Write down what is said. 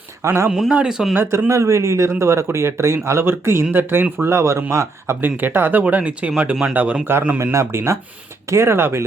ஆனால் முன்னாடி சொன்ன திருநெல்வேலியிலிருந்து வரக்கூடிய ட்ரெயின் அளவிற்கு இந்த ட்ரெயின் ஃபுல்லாக வருமா அப்படின்னு கேட்டால் அதை விட நிச்சயமாக டிமாண்டாக வரும். காரணம் என்ன அப்படின்னா, கேரளாவில்.